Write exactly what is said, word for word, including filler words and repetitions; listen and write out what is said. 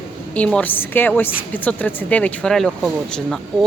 І морське, ось п'ятсот тридцять дев'ять форель охолоджена.